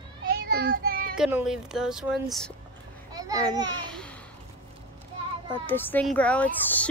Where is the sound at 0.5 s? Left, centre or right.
Right.